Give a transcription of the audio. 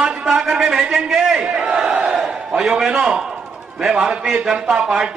जिता करके भेजेंगे। भाइयों बहनों, मैं भारतीय जनता पार्टी।